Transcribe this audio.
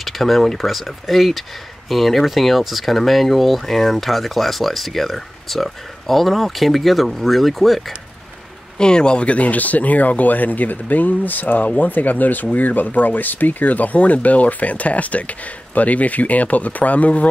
To come in when you press F8, and everything else is kind of manual and tie the class lights together. So all in all, came together really quick. And while we've got the engine sitting here, I'll go ahead and give it the beans. One thing I've noticed weird about the Broadway speaker, the horn and bell are fantastic, but even if you amp up the prime mover